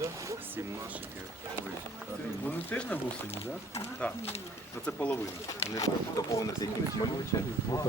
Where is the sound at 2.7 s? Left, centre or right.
Left.